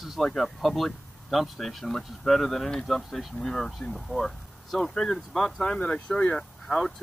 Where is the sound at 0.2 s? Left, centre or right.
Centre.